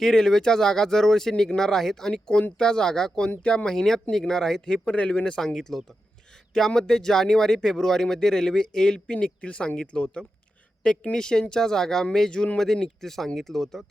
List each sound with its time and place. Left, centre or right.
0.0 s speech: centre
4.9 s speech: left
5.4 s speech: centre